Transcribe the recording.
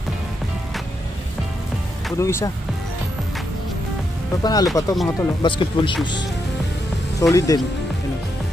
Punong isa. Papanalo pa to mga tol, oh. Basketball shoes. Solid din. Ano.